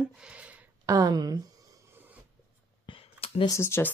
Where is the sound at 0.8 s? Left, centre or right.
Right.